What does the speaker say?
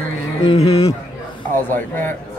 I was like, man.